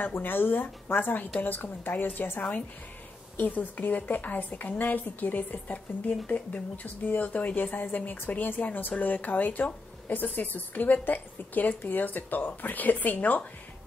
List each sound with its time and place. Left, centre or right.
0.1 s a woman's voice: left